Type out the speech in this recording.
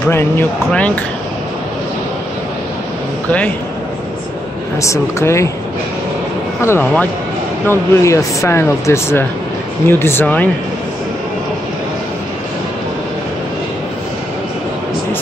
Brand new crank. Okay, SLK. I don't know, I'm not really a fan of this new design. This